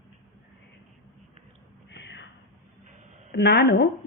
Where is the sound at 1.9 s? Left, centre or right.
Left.